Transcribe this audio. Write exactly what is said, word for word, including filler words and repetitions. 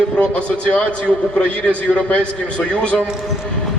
Про асоціацію України з Європейським Союзом.